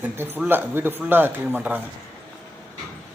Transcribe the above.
ஃபுல்லாக வீடு ஃபுல்லாக க்ளீன் பண்ணுறாங்க.